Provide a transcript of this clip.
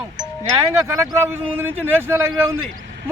న్యాయంగా collector office ముందు నుంచి నేషనల్ హైవే ఉంది.